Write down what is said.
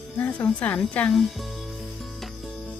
น่าสงสารจัง